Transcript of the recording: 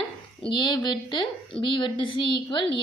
ஏ வெட்டு பி வெட்டு C equal.